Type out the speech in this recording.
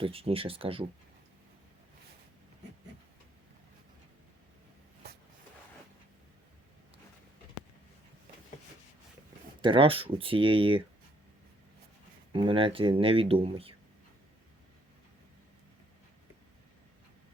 Точніше скажу. Тираж у цієї монети невідомий.